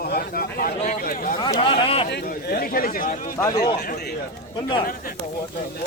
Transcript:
8 8. 15.